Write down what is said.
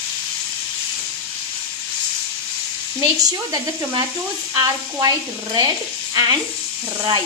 Make sure that the tomatoes are quite red and ripe.